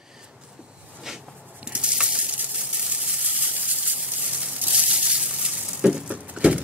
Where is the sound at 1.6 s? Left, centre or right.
Right.